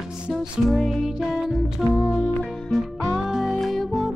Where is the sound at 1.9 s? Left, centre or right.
Left.